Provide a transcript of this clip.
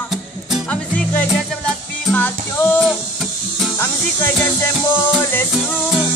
La mizik reggae, sé mon linspirasion. La mizik reggae, sé mon lésou.